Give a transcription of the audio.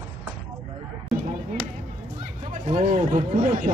ओ खूबसूरत।